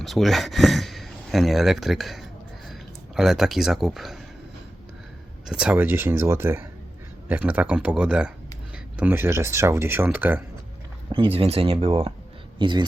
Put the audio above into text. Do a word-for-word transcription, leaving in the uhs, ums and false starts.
Służy. Ja nie elektryk, ale taki zakup za całe dziesięć złotych, jak na taką pogodę, to myślę, że strzał w dziesiątkę. Nic więcej nie było, nic więcej.